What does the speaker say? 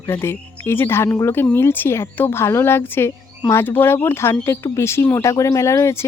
আপনাদের। এই যে ধানগুলোকে মিলছি, এত ভালো লাগছে। মাঝ বরাবর ধানটা একটু বেশি মোটা করে মেলা রয়েছে।